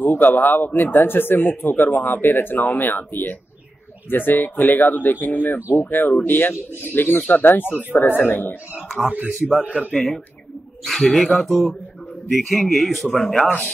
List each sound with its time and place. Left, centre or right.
0.0 s speech: left
0.7 s speech: left
0.9 s speech: left
9.0 s speech: right
10.9 s a man's voice: centre